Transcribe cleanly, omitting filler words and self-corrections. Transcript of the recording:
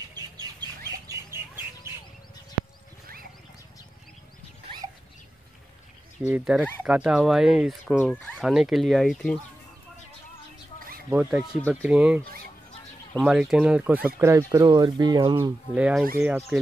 ये दरख्त काटा हुआ है, इसको खाने के लिए आई थी। बहुत अच्छी बकरी है। हमारे चैनल को सब्सक्राइब करो और भी हम ले आएंगे आपके।